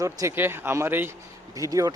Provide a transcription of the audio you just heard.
থেকে আমার এই ভিডিওটা।